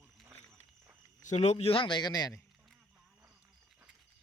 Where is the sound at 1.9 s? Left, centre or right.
Left.